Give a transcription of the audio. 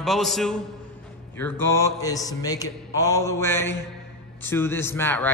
Bosu, your goal is to make it all the way to this mat right.